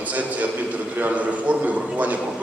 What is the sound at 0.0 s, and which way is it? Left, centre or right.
A man's voice, right.